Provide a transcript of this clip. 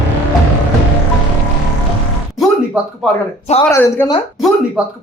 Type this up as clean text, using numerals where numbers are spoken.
నీ బతుకు పాడగానే సావరాదు ఎందుకన్నా? నీ బతుకు.